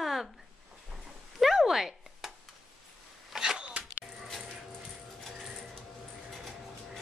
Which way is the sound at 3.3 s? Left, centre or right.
Centre.